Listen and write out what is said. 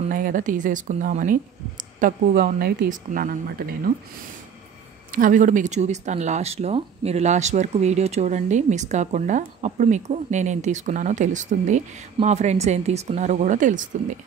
ఉన్నాయి కదా తీసేసుకుందామని తక్కువగా ఉన్నవి తీసుకున్నాను అనమాట నేను. అవి కూడా మీకు చూపిస్తాను లాస్ట్లో. మీరు లాస్ట్ వరకు వీడియో చూడండి మిస్ కాకుండా. అప్పుడు మీకు నేనేం తీసుకున్నానో తెలుస్తుంది, మా ఫ్రెండ్స్ ఏం తీసుకున్నారో కూడా తెలుస్తుంది.